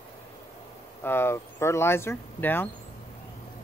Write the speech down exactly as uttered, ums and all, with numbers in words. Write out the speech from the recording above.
uh, fertilizer down.